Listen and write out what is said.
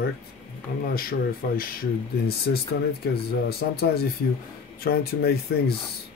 I'm not sure if I should insist on it, because sometimes if you're trying to make things